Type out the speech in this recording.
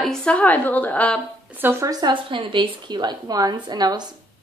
You saw how I built up. So first I was playing the bass key like once, and I was